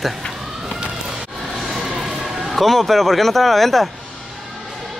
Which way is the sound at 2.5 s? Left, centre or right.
Centre.